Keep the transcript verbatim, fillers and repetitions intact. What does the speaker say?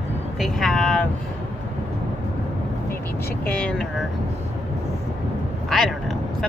They have maybe chicken or I don't know,